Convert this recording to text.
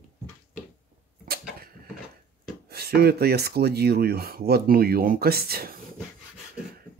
Все это я складирую в одну емкость.